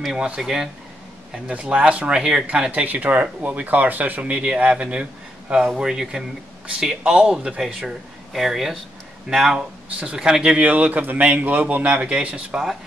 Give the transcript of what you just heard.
Me once again. And this last one right here kind of takes you to our, what we call our social media Avenue, where you can see all of the Pacer areas. Now, since we kind of give you a look of the main global navigation spot,